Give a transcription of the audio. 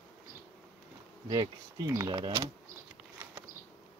De extindere.